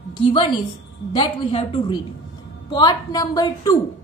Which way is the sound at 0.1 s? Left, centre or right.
Centre.